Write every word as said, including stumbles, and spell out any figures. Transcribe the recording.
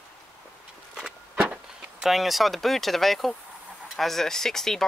Going inside the boot of the vehicle has a sixty by